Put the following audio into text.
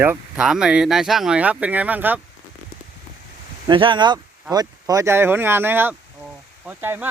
ดี๋ยวถามไอ้นายช่างหน่อยครับ เป็นไงบ้างครับ นายช่างครับ พอใจผลงานไหมครับ โอ้พอใจมาก